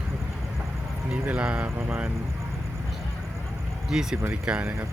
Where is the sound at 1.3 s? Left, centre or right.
Centre.